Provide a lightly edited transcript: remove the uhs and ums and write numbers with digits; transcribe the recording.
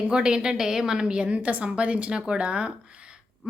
ఇంకోటి ఏంటంటే మనం ఎంత సంపాదించినా కూడా.